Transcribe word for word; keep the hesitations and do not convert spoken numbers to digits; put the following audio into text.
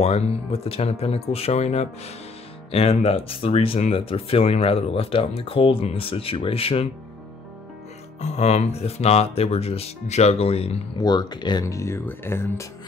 One with the Ten of Pentacles showing up, and that's the reason that they're feeling rather left out in the cold in the situation. Um, if not, they were just juggling work and you, and